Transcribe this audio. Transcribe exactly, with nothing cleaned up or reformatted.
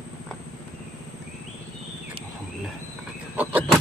Alhamdulillah.